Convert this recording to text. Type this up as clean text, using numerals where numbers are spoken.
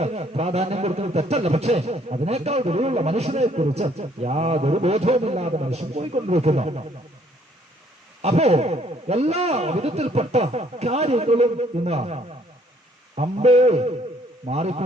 പ്രാധാന്യം കൊടുക്കുന്നത് തെറ്റല്ല. പക്ഷേ അതിനേക്കാൾ വിലയുള്ള മനുഷ്യനെ കുറിച്ച് യാതൊരു ബോധവുമില്ലാതെ മനുഷ്യൻ പോയിക്കൊണ്ടിരിക്കുന്നു. അപ്പോ എല്ലാ വിധത്തിൽപ്പെട്ട കാര്യങ്ങളും ഇന്ന് അമ്പേ മാറിക്കൊ.